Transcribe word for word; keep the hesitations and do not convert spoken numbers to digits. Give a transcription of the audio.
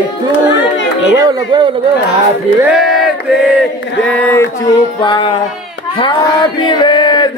Los huevos, los huevos, los huevos. Happy birthday, de chupa. Happy birthday.